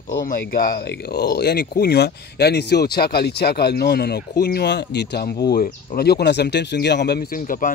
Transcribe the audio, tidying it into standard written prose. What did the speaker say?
Oh my God, like, oh, yani kunywa, yani sio chakali chakali, no, no, no. Kunywa jitambue. Unajua kuna sometimes wengine anakwambia mimi siwezi nikapanda.